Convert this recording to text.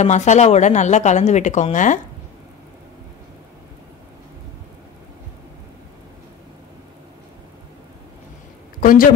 மசாலாவோட நல்லா கலந்து விட்டுக்கோங்க. கொஞ்சம்